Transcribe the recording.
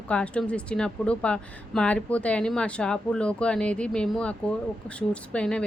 Costumes ఇచ్చినప్పుడు మారిపోతాయని మా shop logo అనేది మేము ఆ షూట్స్ పైన.